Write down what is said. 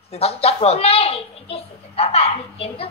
Thì thắng chắc rồi. Hôm nay mình sẽ chia sẻ cho các bạn những kiến thức.